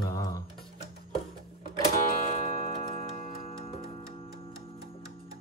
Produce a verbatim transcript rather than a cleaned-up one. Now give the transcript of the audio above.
나.